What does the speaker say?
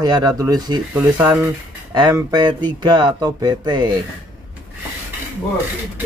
Ya, ada tulisan MP3 atau BT.